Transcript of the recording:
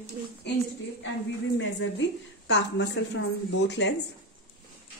Inch tape, and we will measure the calf muscle from both legs.